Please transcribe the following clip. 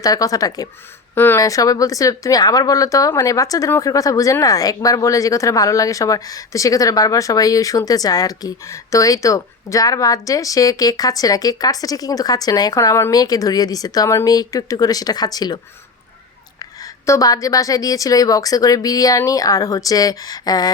তার কথাটাকে। সবাই বলতেছিল তুমি আবার বলো তো, মানে বাচ্চাদের মুখের কথা বুঝেন না, একবার বলে যে কথাটা ভালো লাগে সবার, তো সে কথাটা বারবার সবাই শুনতে চায় আর কি। তো এই তো যার বার্থডে সে কেক খাচ্ছে না, কেক কাটছে ঠিকই কিন্তু খাচ্ছে না, এখন আমার মেয়েকে ধরিয়ে দিছে। তো আমার মেয়ে একটু একটু করে সেটা খাচ্ছিল। তো বার্থডে বাসায় দিয়েছিল এই বক্সে করে বিরিয়ানি আর হচ্ছে।